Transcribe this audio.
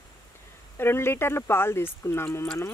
2 లీటర్లు పాలు తీసుకున్నాము మనము.